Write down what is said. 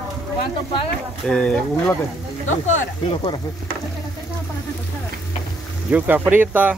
¿Cuánto paga? Un elote. ¿Dos coras? Sí, dos coras, sí. Yuca frita.